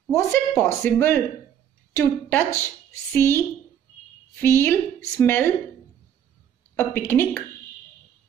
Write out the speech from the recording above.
Was it possible to touch, see, feel, smell a picnic?